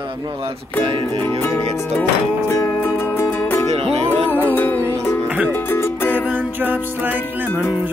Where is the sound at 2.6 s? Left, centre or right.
Left.